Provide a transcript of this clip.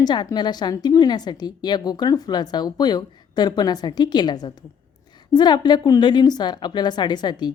त्यांच्या आत्म्याला शांती मिळण्यासाठी या गोकर्ण फुलाचा उपयोग तर्पणासाठी केला जातो. जर आपल्या कुंडलीनुसार आपल्याला साडेसाती.